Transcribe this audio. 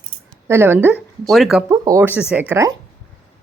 இதில் வந்து 1 cup oats சேர்க்குறேன்.